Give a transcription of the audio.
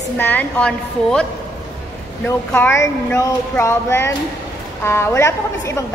Man on foot. No car, no problem. Wala po kami sa ibang